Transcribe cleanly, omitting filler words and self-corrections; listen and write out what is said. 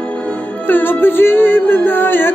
Lub zimna jak